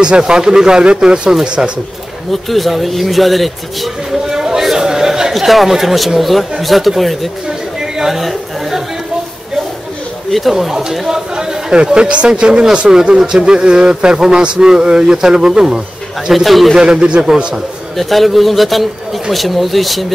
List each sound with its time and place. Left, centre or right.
0.3 s a man's voice: centre
2.3 s speech: centre
4.3 s a sound: centre
5.3 s speech: centre
7.4 s chatter: centre
11.1 s a man's voice: centre
13.1 s a man's voice: centre
16.3 s speech: centre
16.7 s a man's voice: right
17.9 s speech: centre